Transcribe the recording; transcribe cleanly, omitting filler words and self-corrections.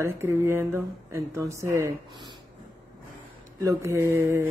Escribiendo. Entonces, lo que